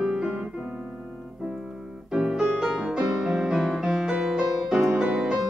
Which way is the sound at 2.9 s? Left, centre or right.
Centre.